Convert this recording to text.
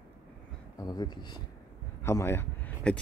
Aber wirklich, Hammer, ja. Hätte